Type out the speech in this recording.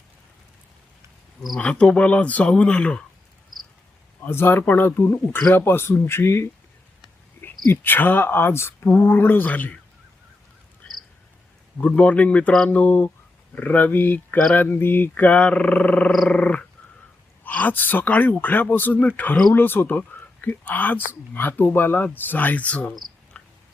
म्हातोबाला जाऊन आलो. आजारपणातून उठल्यापासूनची इच्छा आज पूर्ण झाली. गुड मॉर्निंग मित्रांनो, रवी करंदीकर. आज सकाळी उठल्यापासून मी ठरवलंच होतं की आज म्हातोबाला जायचं.